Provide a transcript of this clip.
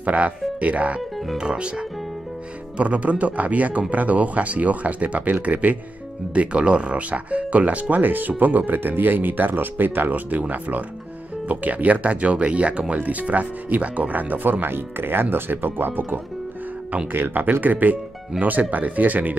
Disfraz era rosa. Por lo pronto había comprado hojas y hojas de papel crepé de color rosa, con las cuales supongo pretendía imitar los pétalos de una flor. Boquiabierta yo veía cómo el disfraz iba cobrando forma y creándose poco a poco. Aunque el papel crepé no se pareciese ni